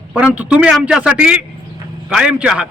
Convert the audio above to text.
परंतु तुम्ही आमच्यासाठी कायमचे आहात.